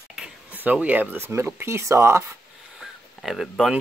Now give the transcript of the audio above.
So we have this middle piece off. I have it bunged.